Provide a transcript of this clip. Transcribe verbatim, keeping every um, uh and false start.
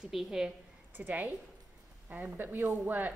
Be here today, um, but we all work.